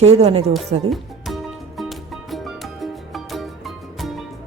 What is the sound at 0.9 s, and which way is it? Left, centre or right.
Music, centre.